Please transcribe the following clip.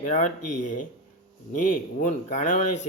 பிராட்டியே, நீ உன் கணவனை.